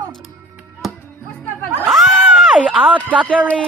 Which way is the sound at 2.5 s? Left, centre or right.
Centre.